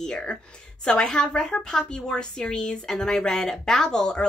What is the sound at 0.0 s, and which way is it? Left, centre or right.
A woman's voice, centre.